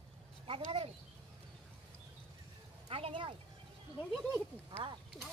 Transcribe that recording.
আর গেঞ্জি নয়। গেঞ্জি তুই হ্যাঁ।